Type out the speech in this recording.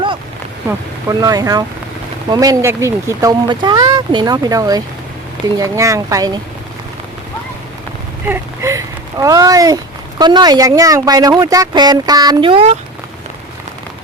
ลูก คนน้อยเฮา โมเมนต์อยากดิ่นขี้ตมบ่จักนี่เนาะพี่น้องเอ้ย จึงอยากย่างไปนี่ โอ้ย คนน้อยอยากย่างไปนะฮู้จักแผนการอยู่